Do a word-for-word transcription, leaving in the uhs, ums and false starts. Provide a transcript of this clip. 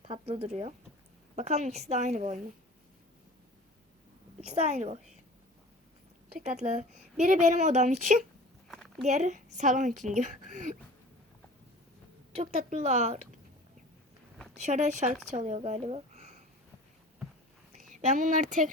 Tatlı duruyor. Bakalım ikisi de aynı boy mu? İkisi de aynı boy. Çok tatlı. Biri benim odam için. Diğeri salon için gibi. Çok tatlılar. Dışarıda şarkı çalıyor galiba. Ben bunları tek.